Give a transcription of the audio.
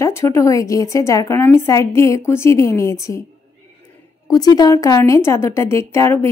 ছোট হয়ে গিয়েছে, যার কারণে আমি সাইড দিয়ে কুচি দিয়ে নিয়েছি। কুচি দেওয়ার কারণে চাদরটা দেখতে আরও।